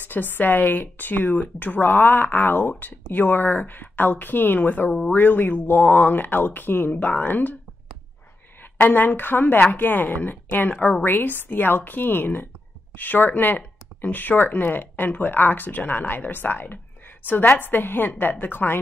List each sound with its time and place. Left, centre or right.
0.1 s speech: left
8.7 s speech: left